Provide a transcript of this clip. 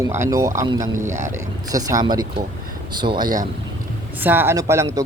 Kung ano ang nangyayari sa summary ko. So, ayan. Sa ano pa lang to.